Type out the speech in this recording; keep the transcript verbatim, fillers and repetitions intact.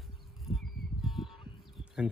And